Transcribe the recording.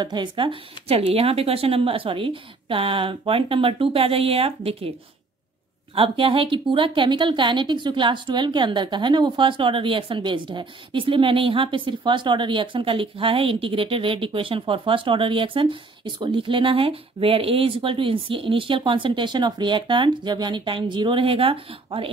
है इसका। चलिए यहाँ पे question number, sorry, point number 2 पे आ जाइए आप। देखिए अब क्या है कि पूरा केमिकल काइनेटिक्स जो क्लास 12 के अंदर का है ना, वो first order reaction based है, इसलिए मैंने यहाँ पे सिर्फ first order reaction का लिखा है, integrated rate equation for first order reaction, इसको लिख लेना है। Where A is equal to initial concentration of reactant, जब यानी टाइम जीरो रहेगा, और।